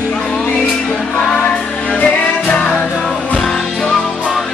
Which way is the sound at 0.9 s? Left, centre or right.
Centre.